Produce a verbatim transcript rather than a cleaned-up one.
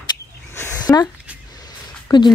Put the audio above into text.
ना कुछ।